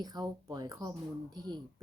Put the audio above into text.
เขาปล่อยข้อมูลที่